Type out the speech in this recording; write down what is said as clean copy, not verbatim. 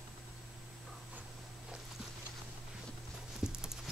(no speech)